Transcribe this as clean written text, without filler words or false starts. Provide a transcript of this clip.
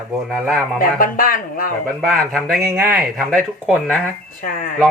โบนาร่ามา แบบ ม่า บ้านๆของเรา แบบบ้านๆทำได้ง่าย ๆทำได้ทุกคนนะฮะ ใช่ ลอง